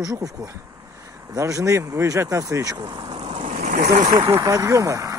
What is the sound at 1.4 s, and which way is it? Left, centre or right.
Speech, right.